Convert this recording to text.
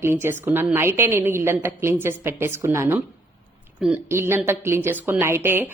Clean చేసుకున్నాను. నైటే నేను ఇల్లంతా క్లీన్ చేసి పెట్టేసుకున్నాను. ఇల్లంతా క్లీన్ చేసుకుని నైటే.